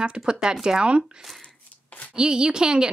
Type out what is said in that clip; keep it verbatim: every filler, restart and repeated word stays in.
Have to put that down. You, you can get